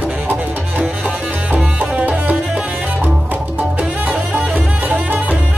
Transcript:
(no speech)